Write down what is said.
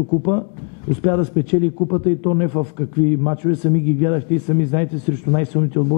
Купа. Успя да спечели купата и то не в какви мачове, сами ги гледахте и сами знаете срещу най-силните отбори.